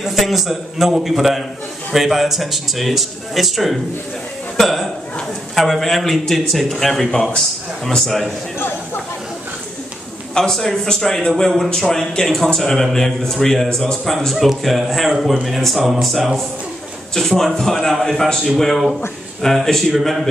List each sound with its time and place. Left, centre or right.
0.0 s speech: centre
7.1 s a man's voice: left
7.3 s a man's voice: centre
10.3 s a man's voice: centre